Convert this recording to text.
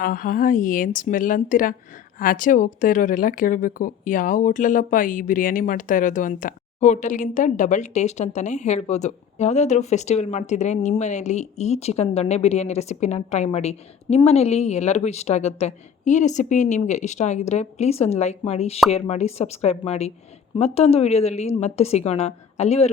ಆಹಾ, ಏನು ಸ್ಮೆಲ್ ಅಂತೀರಾ! ಆಚೆ ಹೋಗ್ತಾ ಇರೋರೆಲ್ಲ ಕೇಳಬೇಕು, ಯಾವ ಹೋಟ್ಲಲ್ಲಪ್ಪ ಈ ಬಿರಿಯಾನಿ ಮಾಡ್ತಾ ಇರೋದು ಅಂತ. ಹೋಟೆಲ್ಗಿಂತ ಡಬಲ್ ಟೇಸ್ಟ್ ಅಂತಲೇ ಹೇಳ್ಬೋದು. ಯಾವುದಾದ್ರೂ ಫೆಸ್ಟಿವಲ್ ಮಾಡ್ತಿದ್ರೆ ನಿಮ್ಮ ಮನೇಲಿ ಈ ಚಿಕನ್ ದೊಣ್ಣೆ ಬಿರಿಯಾನಿ ರೆಸಿಪಿನ ಟ್ರೈ ಮಾಡಿ. ನಿಮ್ಮ ಮನೇಲಿ ಎಲ್ಲರಿಗೂ ಇಷ್ಟ ಆಗುತ್ತೆ. ಈ ರೆಸಿಪಿ ನಿಮಗೆ ಇಷ್ಟ ಆಗಿದರೆ ಪ್ಲೀಸ್ ಒಂದು ಲೈಕ್ ಮಾಡಿ, ಶೇರ್ ಮಾಡಿ, ಸಬ್ಸ್ಕ್ರೈಬ್ ಮಾಡಿ. ಮತ್ತೊಂದು ವಿಡಿಯೋದಲ್ಲಿ ಮತ್ತೆ ಸಿಗೋಣ. ಅಲ್ಲಿವರೆಗೂ.